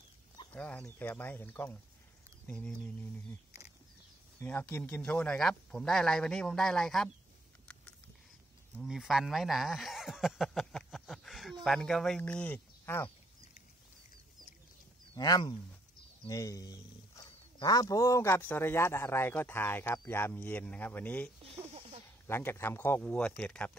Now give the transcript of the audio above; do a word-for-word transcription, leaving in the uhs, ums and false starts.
อ่านี่ขยับมาให้เห็นกล้อง นี่นี่นี่นี่นี่นี่เอากินกินโชว์หน่อยครับ ผมได้อะไรวันนี้ผมได้อะไรครับ มีฟันไหมนะ ฟันก็ไม่มีอ้าว งำ นี่ ครับผมกับสรยัตอะไรก็ถ่ายครับ ยามเย็นนะครับ วันนี้ หลังจากทำคอกวัวเสร็จครับ